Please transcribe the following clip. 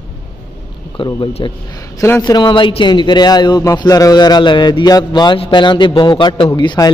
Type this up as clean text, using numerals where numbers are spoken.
करो भाई check. Silencer में भाई चेंज करया, यो मफलर वगैरह लगा दिया। आवाज पहला ते बहुत घट हो गई।